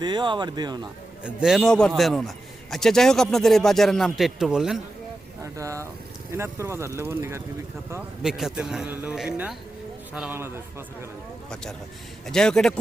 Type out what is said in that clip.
দেও আবার দেও না। দেনও আবার দেনও না। আচ্ছা, যাই হোক, আপনাদের এই বাজারের নামটা একটু বললেন। এটা এনায়েতপুর বাজার, লেবুর নিকার কি বিখ্যাত। বিখ্যাত, হ্যাঁ। লেবু কিনা সারা বাংলাদেশ পাচার করেন। বাজার হয়। যাই হোক, এটা।